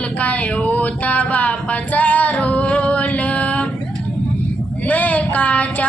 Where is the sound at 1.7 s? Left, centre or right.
Left.